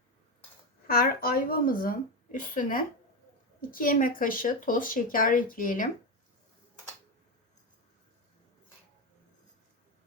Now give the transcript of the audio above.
Her ayvamızın üstüne 2 yemek kaşığı toz şeker ekleyelim.